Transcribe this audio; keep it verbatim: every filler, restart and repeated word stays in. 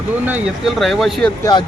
अजून येथील रहिवासी आहेत ते.